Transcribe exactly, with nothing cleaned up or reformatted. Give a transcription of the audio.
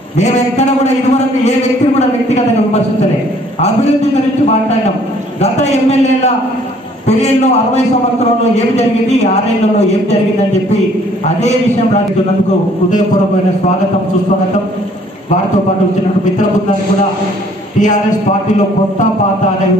మేము ఎక్కడ కూడా ఇదివరకు ఏ వ్యక్తిని కూడా వ్యక్తిగతంగా విమర్శించలే, అభివృద్ధి గురించి మాట్లాడినాం. గత ఎమ్మెల్యేల పీరియడ్లో అరవై సంవత్సరంలో ఏం జరిగింది, ఆరేళ్లలో ఏం జరిగిందని చెప్పి అదే విషయం రాస్తున్నందుకు హృదయపూర్వకమైన స్వాగతం, సుస్వాగతం. వారితో పాటు వచ్చినట్టు మిత్ర బృందాన్ని కూడా టీఆర్ఎస్ పార్టీలో కొత్త పాత అనే.